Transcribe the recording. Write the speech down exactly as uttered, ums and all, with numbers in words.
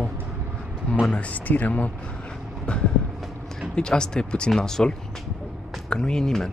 Mănăstire, mă. Deci asta e puțin nasol, că nu e nimeni.